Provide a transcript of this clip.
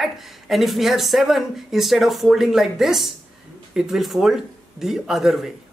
And if we have 7, instead of folding like this, it will fold the other way.